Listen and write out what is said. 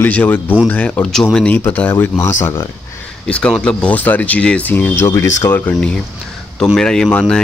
Knowledge है वो एक बूंद है और जो हमें नहीं पता है वो एक महासागर है। इसका मतलब बहुत सारी चीज़ें ऐसी हैं जो भी डिस्कवर करनी है। तो मेरा ये मानना है।